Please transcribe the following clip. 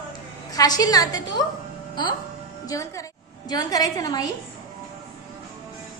खाशील ना ते तू? हं? जेवण करायचं ना माई?